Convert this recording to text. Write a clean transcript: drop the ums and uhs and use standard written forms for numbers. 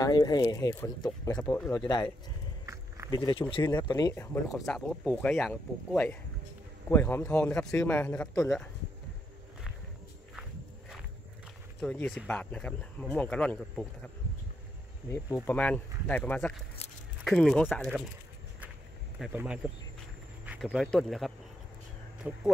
ให้ฝนตกนะครับเพราะเราจะได้ ดินจะได้ชุ่มชื้นนะครับตอนนี้บนขอบสระผมก็ปลูกหลายอย่างปลูกกล้วยหอมทองนะครับ ซื้อมานะครับต้นละ20 บาทนะครับมะม่วงกระร่อนก็ปลูกนะครับ นี่ปลูกประมาณได้ประมาณสัก ครึ่งหนึ่งของสระนะครับ ได้ประมาณ เกือบ100 ต้นนะครับ ทั้งกล้วย